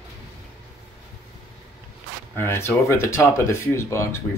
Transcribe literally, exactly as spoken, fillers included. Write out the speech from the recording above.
All right, so over at the top of the fuse box, we've